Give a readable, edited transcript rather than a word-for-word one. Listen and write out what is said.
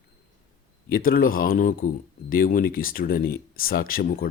ఇతరులు హానోకు దేవునికి ఇష్టుడని సాక్ష్యము కూడా.